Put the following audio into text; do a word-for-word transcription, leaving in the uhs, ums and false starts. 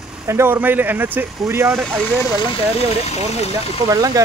എന്റെ ഓർമ്മയിൽ N H Kooriyad ഹൈവേയിൽ വെള്ളം കയറിയ ഒരു ഓർമ്മയില്ല. ഇപ്പോൾ വെള്ളം കയറി.